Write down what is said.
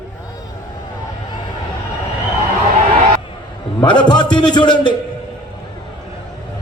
మన పార్టీని చూడండి.